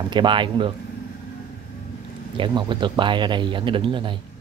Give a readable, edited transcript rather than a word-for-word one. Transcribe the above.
Làm cây bay cũng được. Dẫn một cái tược bay ra đây, dẫn cái đỉnh lên đây.